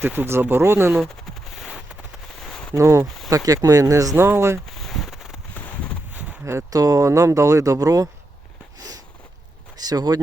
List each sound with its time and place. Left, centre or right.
0.2 s speech: right
2.7 s speech: right
4.8 s a sound: centre
6.4 s speech: right
6.7 s speech: right
9.8 s speech: right